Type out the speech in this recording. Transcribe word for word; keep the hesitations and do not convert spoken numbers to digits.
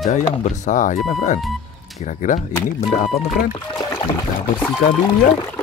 Yang bersayap, my friend. Kira-kira ini benda apa, my friend? Kita bersihkan dulu ya.